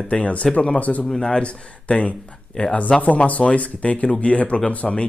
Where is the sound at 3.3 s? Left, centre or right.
Left.